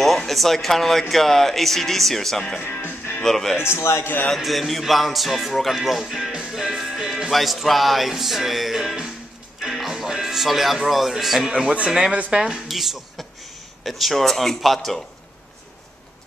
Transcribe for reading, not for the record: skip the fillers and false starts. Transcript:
It's like kind of like AC/DC or something, a little bit. It's like the new bands of rock and roll. White Stripes, a lot. Soledad Brothers. And what's the name of this band? Guiso. Hechor un Pato.